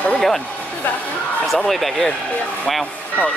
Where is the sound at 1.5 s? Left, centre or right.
Centre.